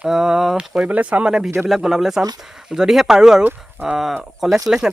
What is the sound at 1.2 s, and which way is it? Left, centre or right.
Speech, centre.